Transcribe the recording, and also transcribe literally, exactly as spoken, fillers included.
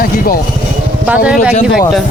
কি কও? বাজারে ব্যাগ নিবে একটা।